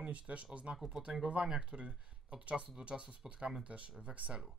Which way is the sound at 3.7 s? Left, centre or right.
Right.